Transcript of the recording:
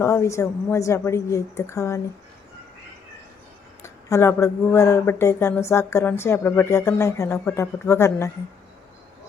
આવી જાવ, મજા પડી ગઈ તો ખાવાની. હાલો, આપણે ગુવાર બટેકાનું શાક કરવાનું છે. આપણે બટેકા કરી નાખ્યા અને ફટાફટ વઘારી નાખી.